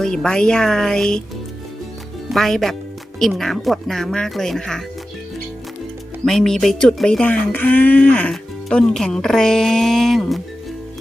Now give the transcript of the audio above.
ยใบใหญ่ ใบแบบอิ่มน้ำอวบน้ำมากเลยนะคะ ไม่มีใบจุดใบด่างค่ะ ต้นแข็งแรง